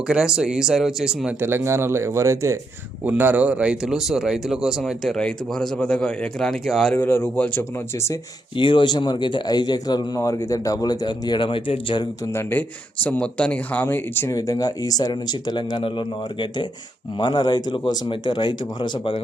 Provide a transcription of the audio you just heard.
ఓకేనా? సో ఈసారి వచ్చేసి మన తెలంగాణలో ఎవరైతే ఉన్నారో రైతులు, సో రైతుల కోసం అయితే రైతు భరోసా పథకం ఎకరానికి 6,000 రూపాయలు చొప్పున వచ్చేసి ఈ రోజున మనకైతే 5 ఎకరాలు ఉన్న వారికి అయితే డబ్బులు అయితే అందించడం అయితే జరుగుతుందండి. సో మొత్తానికి హామీ ఇచ్చిన విధంగా ఈసారి నుంచి తెలంగాణలో ఉన్న వారికి అయితే మన రైతుల కోసం అయితే రైతు భరోసా పథకం.